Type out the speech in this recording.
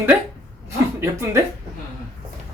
예쁜데? 예쁜데?